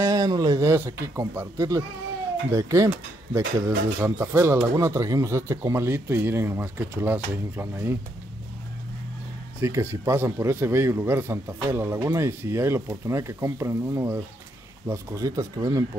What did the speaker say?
Bueno, la idea es aquí compartirles de qué, de que desde Santa Fe la Laguna trajimos este comalito y miren nomás qué chulada se inflan ahí. Así que si pasan por ese bello lugar Santa Fe de la Laguna y si hay la oportunidad que compren una de las cositas que venden por